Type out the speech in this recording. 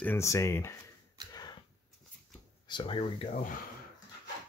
Insane. So here we go.